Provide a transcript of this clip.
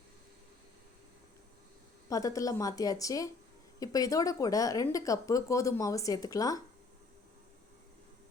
பதத்தில் மாற்றியாச்சு. இப்போ இதோட கூட 2 கப்பு கோதுமை மாவு சேர்த்துக்கலாம்.